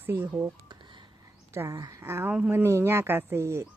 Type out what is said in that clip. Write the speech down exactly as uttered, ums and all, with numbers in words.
สี่หก จ้าเอามื้อนี้ย่ากะสิ